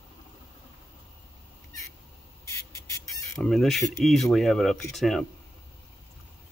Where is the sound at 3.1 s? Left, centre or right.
Centre.